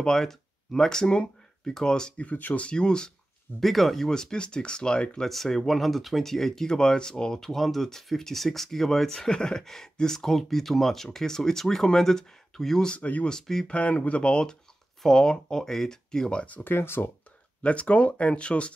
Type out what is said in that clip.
GB maximum, because if you just use bigger USB sticks, like let's say 128 gigabytes or 256 gigabytes, this could be too much. Okay, so it's recommended to use a USB pen with about 4 or 8 gigabytes. Okay, so let's go and just